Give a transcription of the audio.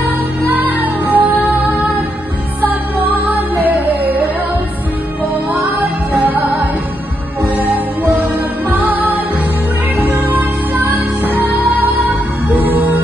Someone else, for I die. When were my reflections?